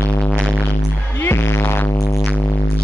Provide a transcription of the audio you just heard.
Yeah.